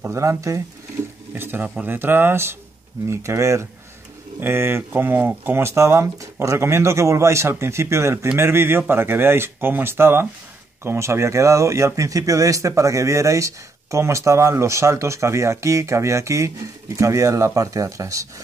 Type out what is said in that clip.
Por delante, este era por detrás, ni que ver cómo estaban. Os recomiendo que volváis al principio del primer vídeo para que veáis cómo estaba, cómo se había quedado, y al principio de este para que vierais cómo estaban los saltos que había aquí, que había aquí y que había en la parte de atrás.